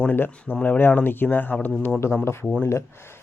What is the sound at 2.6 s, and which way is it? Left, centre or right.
Speech, left.